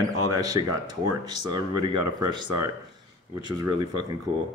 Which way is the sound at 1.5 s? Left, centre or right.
Centre.